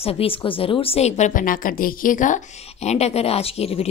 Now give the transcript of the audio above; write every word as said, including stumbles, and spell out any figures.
सभी इसको ज़रूर से एक बार बनाकर देखिएगा। एंड अगर आज की वीडियो।